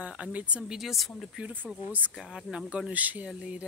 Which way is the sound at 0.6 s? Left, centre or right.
Centre.